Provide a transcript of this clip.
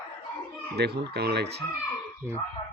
দেখুন কেমন লাগছে।